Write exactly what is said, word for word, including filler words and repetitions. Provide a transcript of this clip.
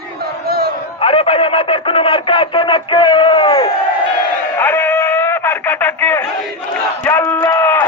আরে ভাই, আমাদের কোনো মার্কা আছে নাকি? আরে মার্কাটা কি? ইয়াল্লাহ।